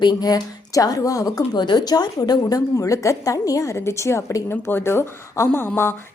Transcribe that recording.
சாருவா அவுக்கும் போது சாருவோட உடம்பு முழுக்க தண்ணியா இருந்துச்சு அப்படின்னும் போது, ஆமா ஆமா.